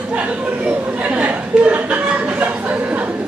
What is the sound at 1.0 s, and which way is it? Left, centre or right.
Chuckle, right.